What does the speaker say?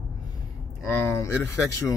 It affects you.